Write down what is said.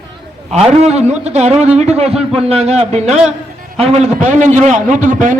100க்கு 60 வீட்டுக்கு வசூல் பண்ணாங்க அப்படின்னா அவங்களுக்கு 15 ரூபா, 100க்கு 15.